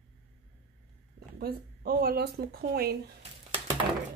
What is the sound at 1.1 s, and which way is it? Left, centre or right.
Speech, right.